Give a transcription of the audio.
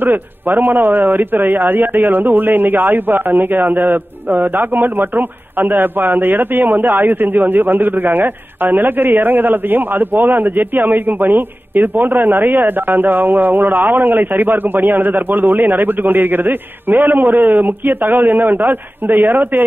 வருமான வரித்துறை அதிகாரிகள் வந்து உள்ளே இன்னைக்கு ஆய்வு, இன்னைக்கு அந்த டாக்குமெண்ட் மற்றும் அந்த இடத்தையும் வந்து ஆய்வு செஞ்சு வந்துகிட்டு இருக்காங்க. நிலக்கரி இறங்குதளத்தையும் அது போக அந்த ஜெட்டி அமைக்கும் பணி இது போன்ற நிறைய அந்த அவங்களோட ஆவணங்களை சரிபார்க்கும் பணியானது தற்பொழுது உள்ளே நடைபெற்றுக் கொண்டிருக்கிறது. மேலும் ஒரு முக்கிய தகவல் என்னவென்றால், இந்த 200